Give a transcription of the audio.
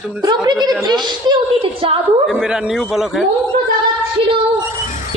প্রকৃতির দৃষ্টি অতীত জাদু ये मेरा न्यू ब्लॉग है। মন্ত্র জাগাচ্ছিল।